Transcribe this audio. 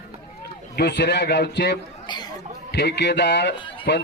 दुसऱ्या गावचे ठेकेदार.